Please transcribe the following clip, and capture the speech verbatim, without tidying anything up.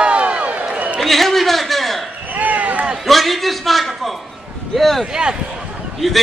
Can you hear me back there? Yes. Do I need this microphone? Yes. Yes. You think?